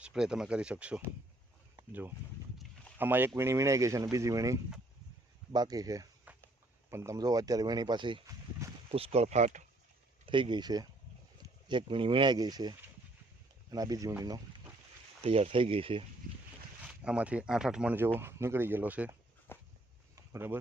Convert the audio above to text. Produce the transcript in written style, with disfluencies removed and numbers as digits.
Spray તમે કરી શકશો. જો આમાં એક વીણી વીણાઈ ગઈ છે અને બીજી વીણી બાકી છે, પણ તમે જો અત્યારે વીણી પાછી પુષ્કળ ફાટ થઈ ગઈ છે. એક વીણી વીણાઈ ગઈ છે અને આ બીજી વીણીનો તૈયાર થઈ ગઈ છે. આમાંથી 8-8 મણ જેવો નીકળી ગયેલો છે, બરાબર.